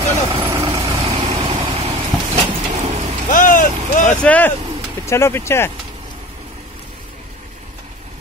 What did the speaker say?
चलो बस बस, पीछे लो पीछे।